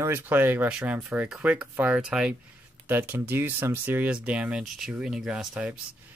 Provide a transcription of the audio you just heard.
Always play Reshiram for a quick fire type that can do some serious damage to any grass types.